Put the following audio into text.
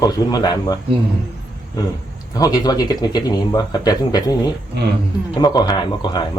90มาหลานบ่ อืม เขาเขียนว่าเจ็ดเจ็ดเจ็ดที่นี่บ่กับ80 80นี่ อืม ให้มาก็หายมาก็หาย